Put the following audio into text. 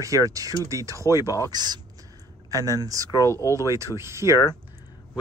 Here to the Toybox and then scroll all the way to here.